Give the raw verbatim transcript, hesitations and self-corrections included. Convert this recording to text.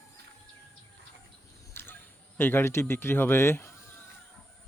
এই গাড়িটি বিক্রি হবে।